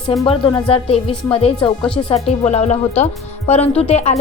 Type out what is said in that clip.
डिसेंबर 2023मध्ये चौकशीसाठी बोलावलं होतं, परंतु ते आले.